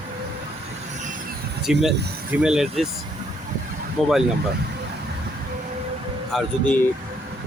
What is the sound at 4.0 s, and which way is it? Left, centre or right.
Speech, centre.